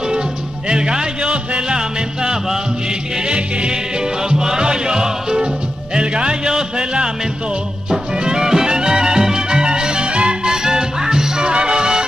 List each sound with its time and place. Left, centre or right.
0.7 s music: right
1.7 s music: right
3.3 s music: right
4.2 s music: right
5.9 s speech: right
6.5 s music: right
10.5 s music: right
11.4 s music: right